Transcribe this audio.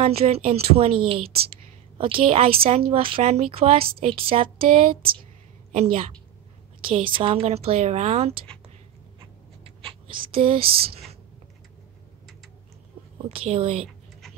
128. Okay, I send you a friend request, accept it, and yeah. Okay, so I'm gonna play around with this. Okay, wait.